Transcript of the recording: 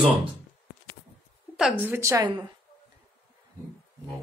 Зонт? Так, звичайно. Ну.